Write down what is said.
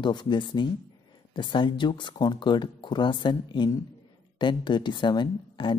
Of Ghazni, the Saljuks conquered Khurasan in 1037 and